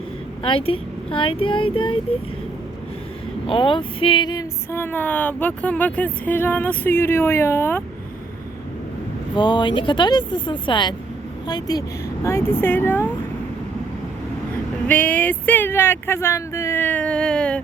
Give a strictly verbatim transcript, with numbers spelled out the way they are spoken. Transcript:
Haydi, haydi, haydi, haydi. Aferin sana. Bakın bakın Serra nasıl yürüyor ya. Vay, ne kadar hızlısın sen. Haydi, haydi Serra. Ve Serra kazandı.